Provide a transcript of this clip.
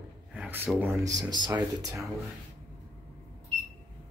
Axel one's inside the tower.